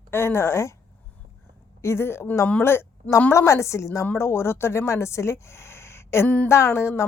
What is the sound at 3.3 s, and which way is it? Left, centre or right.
Speech, left.